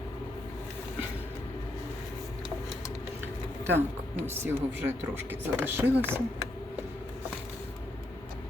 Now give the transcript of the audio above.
Так, ось його вже трошки залишилося.